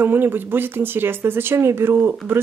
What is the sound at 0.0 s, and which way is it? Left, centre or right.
Speech, right.